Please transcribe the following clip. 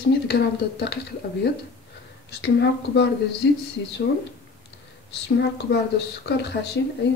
100 غرام ديال الدقيق الأبيض، جوج المعالق كبار ديال زيت الزيتون، جوج معالق كبار ديال السكر الخشن اي.